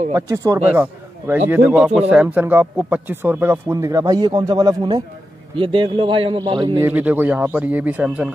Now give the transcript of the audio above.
2500 रुपए का। भाई ये देखो आपको सैमसंग का आपको 2500 रुपए का फोन दिख रहा है। भाई ये कौन सा वाला फोन है? ये देख लो भाई, हमें मालूम नहीं। ये भी देखो यहाँ पर, ये भी सैमसंग।